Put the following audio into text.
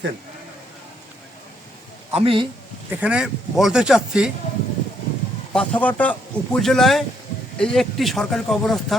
আমি এখানে বলতে চাচ্ছি, পাথরঘাটা উপজেলায় এই একটি সরকারি কবরস্থান।